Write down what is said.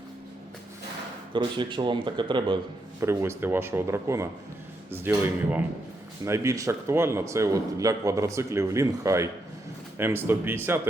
Коротше, якщо вам таке треба, привозьте вашого дракона, зробимо і вам. Найбільш актуально це от для квадроциклів Linhai М150.